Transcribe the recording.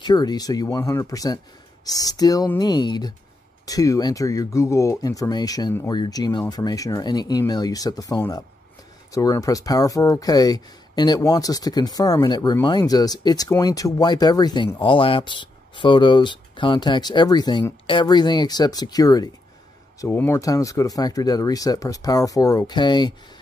Security, so you 100% still need to enter your Google information or your Gmail information or any email you set the phone up. So we're going to press power for OK, and it wants us to confirm, and it reminds us it's going to wipe everything, all apps, photos, contacts, everything, everything except security. So one more time, let's go to factory data reset, press power for OK.